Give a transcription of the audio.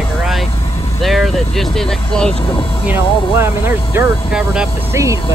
Right there that just isn't closed, you know, all the way. I mean, there's dirt covered up the seed, but.